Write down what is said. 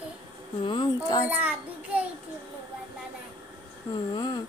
और आ भी गई थी मोबाइल में।